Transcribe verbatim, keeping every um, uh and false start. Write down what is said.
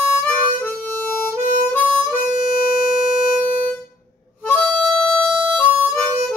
(no speech)